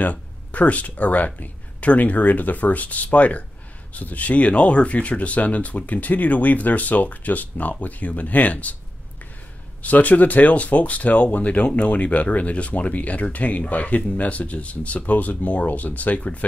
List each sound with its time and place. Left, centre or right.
0.0 s speech: left
9.8 s speech: left